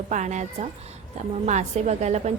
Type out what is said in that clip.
पाण्याचा, त्यामुळे मासे बघायला पण.